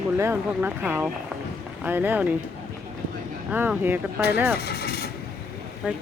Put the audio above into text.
หมดแล้วพวกนักข่าว ไปแล้วนี่ อ้าวแห่กันไปแล้ว ไป